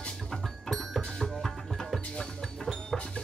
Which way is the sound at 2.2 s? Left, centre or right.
Centre.